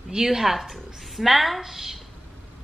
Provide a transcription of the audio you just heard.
You have to smash.